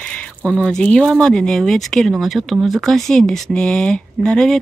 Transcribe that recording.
この地際までね、植え付けるのがちょっと難しいんですね。なるべ